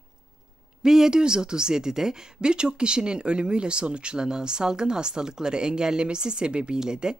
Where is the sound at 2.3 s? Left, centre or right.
Right.